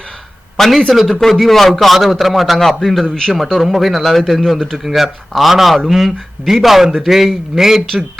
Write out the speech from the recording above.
பன்னீர்செல்வத்திற்கோ தீபாவுக்கோ ஆதரவு தரமாட்டாங்க அப்படின்றது விஷயம் மட்டும் ரொம்பவே நல்லாவே தெரிஞ்சு வந்துட்டு இருக்குங்க. ஆனாலும் தீபா வந்துட்டு நேற்று